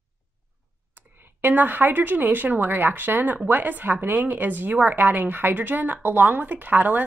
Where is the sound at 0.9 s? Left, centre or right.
Right.